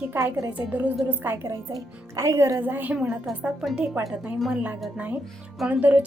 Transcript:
की काय करायचं आहे, दररोज दररोज काय करायचं आहे, काय गरज आहे म्हणत असतात, पण ठीक वाटत नाही, मन लागत नाही. म्हणून दररोज.